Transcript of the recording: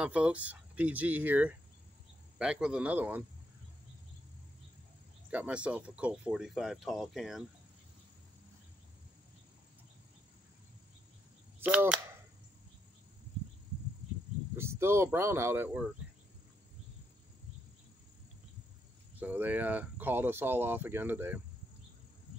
Folks, PG here, back with another one. Got myself a Colt 45 tall can. So, there's still a brownout at work. So they called us all off again today.